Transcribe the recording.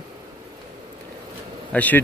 I should